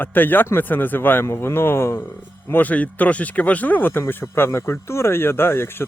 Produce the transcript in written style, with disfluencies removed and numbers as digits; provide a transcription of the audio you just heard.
А те, як ми це називаємо, воно може і трошечки важливо, тому що певна культура є, да? Якщо